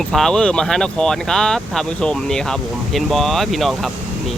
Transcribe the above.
พาวเวอร์มหานครครับท่านผู้ชมนี่ครับผมเห็นบอพี่น้องครับนี่